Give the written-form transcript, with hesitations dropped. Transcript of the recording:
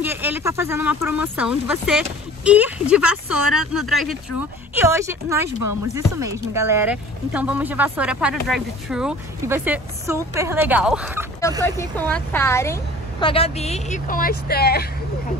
Ele tá fazendo uma promoção de você ir de vassoura no drive-thru. E hoje nós vamos, isso mesmo, galera. Então vamos de vassoura para o drive-thru e vai ser super legal. Eu tô aqui com a Karen, com a Gabi e com a Esther.